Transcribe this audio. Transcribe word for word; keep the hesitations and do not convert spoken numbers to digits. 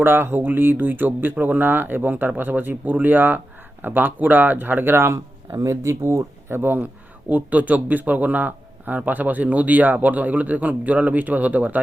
হুগলি, দুই চব্বিশ পরগনা এবং তার পাশাপাশি পুরুলিয়া, বাঁকুড়া, ঝাড়গ্রাম, মেদিনীপুর এবং উত্তর চব্বিশ পরগনা, আর পাশাপাশি নদিয়া, বর্ধমান, এগুলোতে দেখুন জোরালো বৃষ্টিপাত হতে পারে। তাই।